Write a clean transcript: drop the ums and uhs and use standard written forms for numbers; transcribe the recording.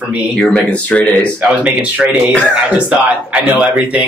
For me. You were making straight A's. I was making straight A's, and I just thought, I know everything.